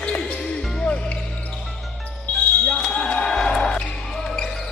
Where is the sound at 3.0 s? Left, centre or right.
Centre.